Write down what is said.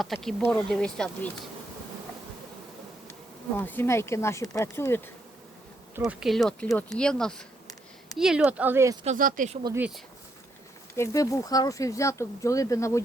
Такі бороди висять, дивіться. О, сімейки наші працюють. Трошки льот є в нас. Є льот, але сказати, що, от дивіться, якби був хороший взяток, бджоли би на воді.